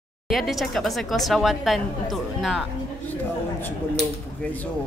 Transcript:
Dia ada cakap pasal kos rawatan untuk nak Setahun sebelum PERKESO.